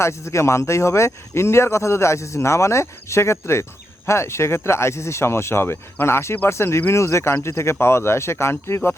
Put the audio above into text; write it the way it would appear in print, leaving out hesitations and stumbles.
আইসিসিকে মানতেই হবে। ইন্ডিয়ার কথা যদি আইসিসি না মানে, সেক্ষেত্রে আইসিসির সমস্যা হবে। কারণ 80% রেভিনিউ যে কান্ট্রি থেকে পাওয়া যায়, সে কান্ট্রির কথা।